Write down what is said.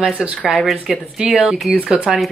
My subscribers get this deal. You can use code Sonia if